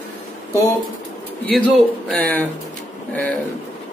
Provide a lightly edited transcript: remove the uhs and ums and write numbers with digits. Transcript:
तो ये जो